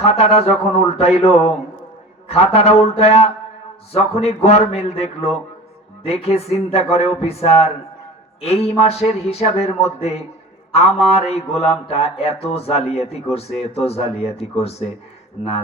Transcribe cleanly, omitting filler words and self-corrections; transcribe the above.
খাতাটা যখন উল্টাইলো, খাতাটা উল্টায়া যখনই গরমিল দেখলো, দেখে চিন্তা করে অফিসার, এই মাসের হিসাবের মধ্যে আমার এই গোলামটা এত জালিয়াতি করছে, এত জালিয়াতি করছে, না।